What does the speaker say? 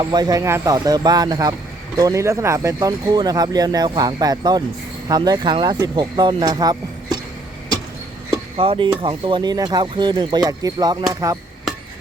ไว้ใช้งานต่อเติมบ้านนะครับ ตัวนี้ลักษณะเป็นต้นคู่นะครับ เรียงแนวขวาง 8 ต้นทำได้ครั้งละ 16 ต้นนะครับ ข้อดีของตัวนี้นะครับคือ 1 ประหยัดกิ๊บล็อกนะครับ